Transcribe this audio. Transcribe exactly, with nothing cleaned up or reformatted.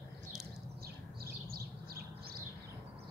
(no speech)